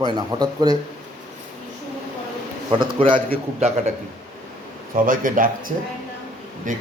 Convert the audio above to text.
পায় না। হঠাৎ করে আজকে খুব ডাকাডাকি, সবাইকে ডাকছে।